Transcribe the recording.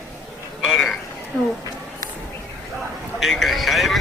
बरं. हो. ठीक आहे, शाळेमध्ये.